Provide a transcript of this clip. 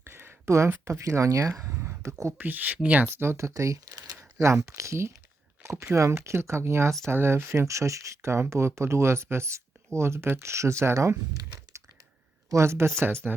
Byłem w pawilonie, by kupić gniazdo do tej lampki. Kupiłem kilka gniazd, ale w większości to były pod USB 3.0. USB-C.